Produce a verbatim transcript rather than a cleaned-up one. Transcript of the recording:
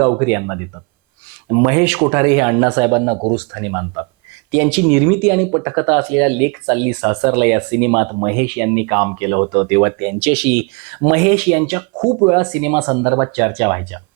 गावकर यांना देतात. महेश कोठारे हे अण्णासाहेबांना गुरुस्थानी मानतात. त्यांची निर्मिती आणि पटकथा असलेल्या लेक चालली सासरला या सिनेमात महेश यांनी काम केलं होतं. तेव्हा त्यांच्याशी महेश यांच्या खूप वेळा सिनेमा संदर्भात चर्चा व्हायच्या.